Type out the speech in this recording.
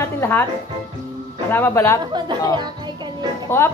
Natin lahat. Kasama balat. Madaya kay kanina. O,